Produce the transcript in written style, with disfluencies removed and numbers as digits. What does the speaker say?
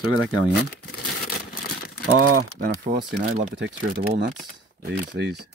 So we've got that going on. Oh, then of course, you know, love the texture of the walnuts. These.